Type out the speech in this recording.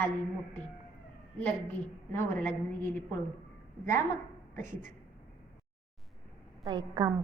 आली मोठी लग्गी, नवऱ्याला घेऊन गेली पळून. जा मग तशीच. आता एक काम.